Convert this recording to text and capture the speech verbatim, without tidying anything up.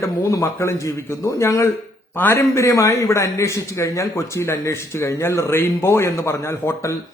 മൂന്ന് മക്കളും ജീവിക്കുന്നു. ഞങ്ങൾ പാരമ്പര്യമായി ഇവിടെ അന്വേഷിച്ചു കഴിഞ്ഞാൽ, കൊച്ചിയിൽ അന്വേഷിച്ചു കഴിഞ്ഞാൽ, റെയിൻബോ എന്ന് പറഞ്ഞാൽ ഹോട്ടൽ.